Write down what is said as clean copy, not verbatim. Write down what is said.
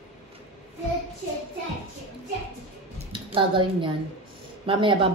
Gagawin yan. Mamaya.